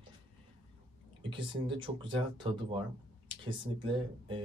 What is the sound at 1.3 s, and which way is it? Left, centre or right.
Speech, centre.